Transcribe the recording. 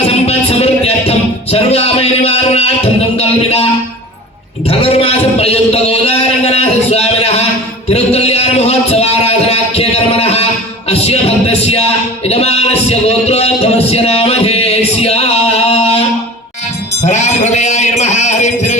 సంపత్ సమృద్ధ్యర్థం సర్వామయ నివారణార్థం సంకల్పిత ధనుర్మాస ప్రయుక్త గోదారంగనాథ స్వామినః తిరుకల్యాణ మహోత్సవారాధనాఖ్య కర్మణః అస్య భక్తస్య యజమానస్య గోత్రోద్భవస్య నామధేయస్య. హరాం హృదయాయ నమః. హరిం.